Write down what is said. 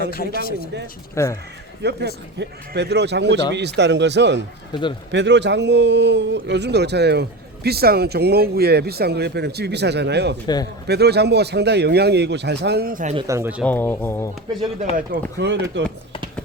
가르치셨어요. 예. 옆에 베드로 장모 집이 있었다는 것은 베드로. 베드로 장모 요즘도 그렇잖아요. 비싼 종로구에 비싼 그 옆에는 집이 비싸잖아요. 예. 베드로 장모가 상당히 영향이 있고 잘 산 사람이었다는 거죠. 그래서 여기다가 또 교회를 또.